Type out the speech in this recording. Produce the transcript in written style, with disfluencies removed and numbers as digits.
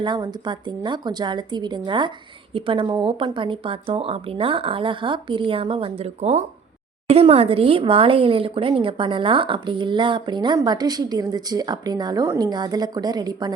எல்லாம் வந்து பார்த்திங்கன்னா கொஞ்சம் அழுத்தி விடுங்க. இப்போ நம்ம ஓப்பன் பண்ணி பார்த்தோம் அப்படின்னா அழகாக பிரியாமல் வந்திருக்கும். இது மாதிரி வாழை இலையில் கூட நீங்கள் பண்ணலாம். அப்படி இல்லை அப்படின்னா பட்டர் ஷீட் இருந்துச்சு அப்படின்னாலும் நீங்கள் அதில் கூட ரெடி பண்ணலாம்.